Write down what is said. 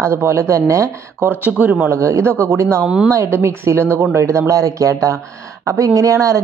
അതുപോലെ തന്നെ കുറച്ച് കുരുമുളക്, ഇതൊക്കെ കൂടി നന്നായിട്ട് മിക്സിയിലൊന്ന് കൊണ്ടുപോയിട്ട് നമ്മൾ അരയ്ക്കുക കേട്ടോ. അപ്പോൾ ഇങ്ങനെയാണ്.